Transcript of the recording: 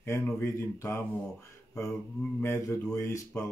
Eno vidim tamo, medvedu je ispalo.